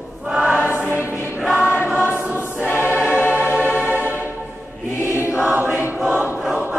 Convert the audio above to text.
Fazem vibrar nosso ser, indo ao encontro.